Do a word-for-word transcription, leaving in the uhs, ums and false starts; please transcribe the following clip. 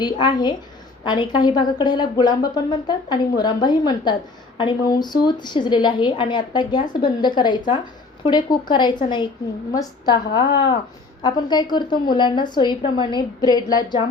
आहे. आणि काही भागाकडे ह्याला गुळांबा पण म्हणतात आणि मोरांबाही म्हणतात. आणि मऊसूत शिजलेला आहे. आणि आता गॅस बंद करायचा, पुढे कुक करायचं नाही. मस्त हा आपण काय करतो, मुलांना सोयीप्रमाणे ब्रेडला जाम.